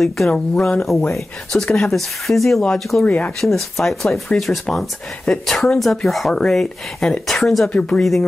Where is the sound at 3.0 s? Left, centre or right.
Left.